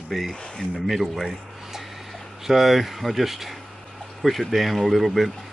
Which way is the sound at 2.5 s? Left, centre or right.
Centre.